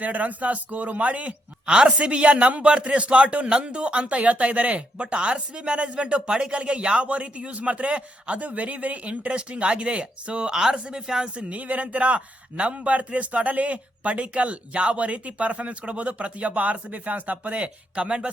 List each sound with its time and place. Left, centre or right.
0.0 s speech: right
1.6 s speech: right
11.5 s speech: right
17.6 s speech: right